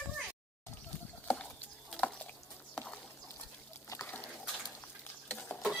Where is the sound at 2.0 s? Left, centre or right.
Centre.